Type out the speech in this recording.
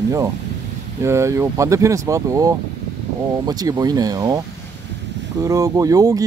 예, 요 반대편에서 봐도 멋지게 보이네요. 그리고 여기.